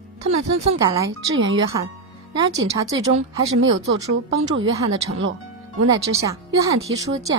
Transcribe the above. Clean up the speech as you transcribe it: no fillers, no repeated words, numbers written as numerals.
他们纷纷赶来支援约翰。然而，警察最终还是没有做出帮助约翰的承诺。无奈之下，约翰提出见。